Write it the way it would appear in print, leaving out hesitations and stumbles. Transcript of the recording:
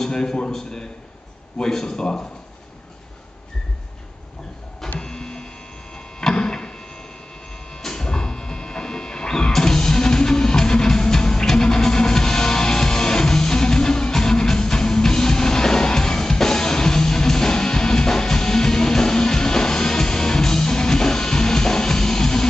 Cd, vorige cd, Waves of Thought.